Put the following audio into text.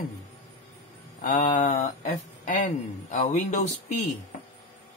FN, Windows P.